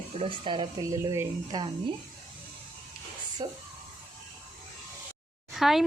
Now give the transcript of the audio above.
ఎప్పుడు వస్తారా పిల్లలు ఏంటా అని. So hi.